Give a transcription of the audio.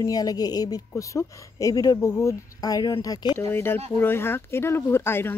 ধুনীয়া লাগে এইবিধ কচু, এইবিধত বহুত আইৰণ থাকে। তো এইডাল পুৰৈ শাক, এইডালো বহুত আইৰণ।